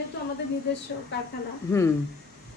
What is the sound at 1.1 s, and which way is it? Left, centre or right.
Speech, left.